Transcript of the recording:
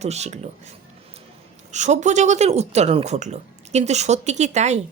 শিখল, সভ্য জগতের উত্তরণ ঘটল। কিন্তু সত্যি কি তাই?